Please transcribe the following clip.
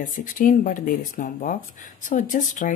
16, but there is no box. So just write.